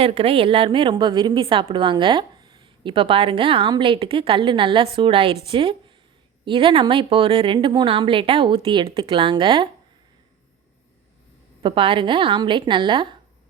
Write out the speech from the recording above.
இருக்கிற எல்லாருமே ரொம்ப விரும்பி சாப்பிடுவாங்க. இப்போ பாருங்கள், ஆம்லேட்டுக்கு கல் நல்லா சூடாயிருச்சு. இதை நம்ம இப்போ ஒரு 2-3 ஆம்லேட்டாக ஊற்றி எடுத்துக்கலாங்க. இப்போ பாருங்கள், ஆம்லேட் நல்லா